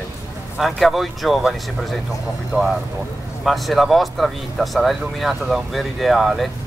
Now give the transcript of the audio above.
Anche a voi giovani si presenta un compito arduo, ma se la vostra vita sarà illuminata da un vero ideale,